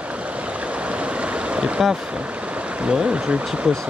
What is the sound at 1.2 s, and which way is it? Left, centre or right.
Stream, right.